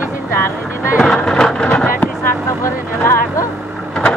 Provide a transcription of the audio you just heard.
Machine झार्ने दिन battery साट्न पऱ्यो भनेर आएको।